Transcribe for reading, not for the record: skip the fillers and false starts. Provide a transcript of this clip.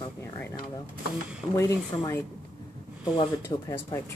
Smoking it right now, though. I'm waiting for my beloved Topaz pipe to